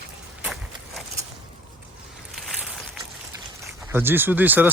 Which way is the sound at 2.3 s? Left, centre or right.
Centre.